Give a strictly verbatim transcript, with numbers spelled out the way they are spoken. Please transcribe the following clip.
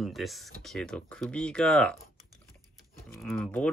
んですけど、首が、うん、ボ